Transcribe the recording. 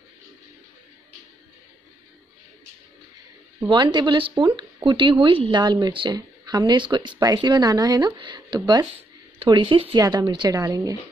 1 tablespoon कुटी हुई लाल मिर्चें। हमने इसको स्पाइसी बनाना है ना, तो बस थोड़ी सी ज़्यादा मिर्चें डालेंगे।